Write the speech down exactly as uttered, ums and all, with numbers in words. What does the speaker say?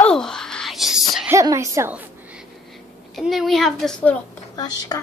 Oh, I just hit myself. And then we have this little plush guy.